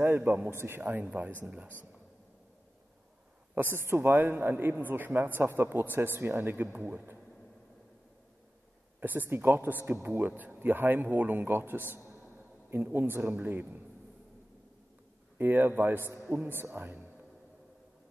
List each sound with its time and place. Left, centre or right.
0.0 s a man's voice: right
3.5 s a man's voice: right
9.0 s a man's voice: right
15.3 s a man's voice: right